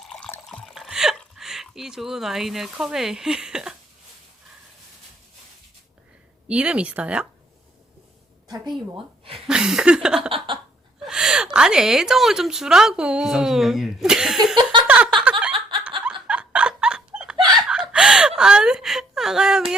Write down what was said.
이 좋은 와인을 컵에. 이름 있어요? 달팽이 원? 아니, 애정을 좀 주라고. 비상식량 1. 아니, 아가야, 미안.